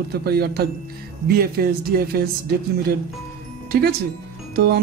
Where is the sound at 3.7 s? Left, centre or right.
Right.